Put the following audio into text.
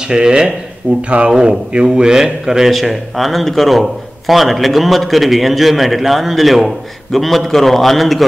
છે એ ઉઠાવો, એવું એ કરે છે. આનંદ કરો. ફન એટલે ગમ્મત કરવી, એન્જોયમેન્ટ એટલે આનંદ લેવો. ગમ્મત કરો, આનંદ કરો.